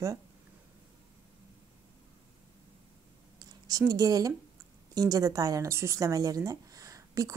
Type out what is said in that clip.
Şimdi gelelim ince detaylarına, süslemelerine. Bir